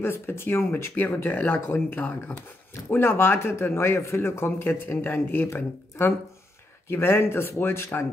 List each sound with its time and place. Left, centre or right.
0.0 s speech: left
2.0 s speech: centre
2.9 s speech: left